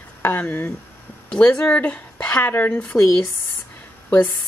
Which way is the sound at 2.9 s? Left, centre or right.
Left.